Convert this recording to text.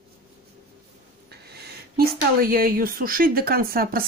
Не стала я ее сушить до конца.